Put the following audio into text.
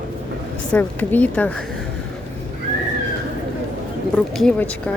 Все в квітах. Бруківочка.